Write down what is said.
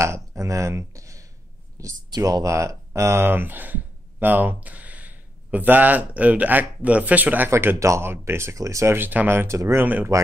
And then just do all that. Now, with that, the fish would act like a dog, basically. So every time I went to the room, it would wag.